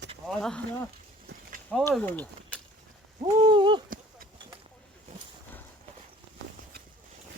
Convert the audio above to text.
아, 진짜. 아이고, 이거. 우.